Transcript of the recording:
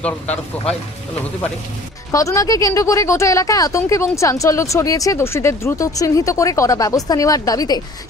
দ্বারস্থ হয় তাহলে হতে পারে। ঘটনাকে কেন্দ্র করে গোটা এলাকায় আতঙ্ক এবং চাঞ্চল্য ছড়িয়েছে। দোষীদের দ্রুত চিহ্নিত করে কড়া ব্যবস্থা নেওয়ার দাবিতে।